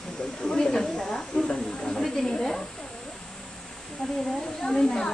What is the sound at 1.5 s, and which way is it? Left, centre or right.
Speech, left.